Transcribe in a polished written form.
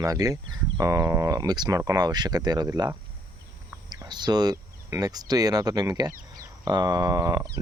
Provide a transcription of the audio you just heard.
ಆಗಲಿ ಮಿಕ್ಸ್ ಮಾಡ್ಕೊಳೋ ಅವಶ್ಯಕತೆ ಇರೋದಿಲ್ಲ. ಸೊ ನೆಕ್ಸ್ಟ್ ಏನಾದರೂ ನಿಮಗೆ.